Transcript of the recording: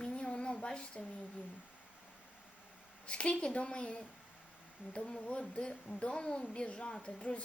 Мені воно, бачите, мій дім. Скільки до мого дому біжати, друзі?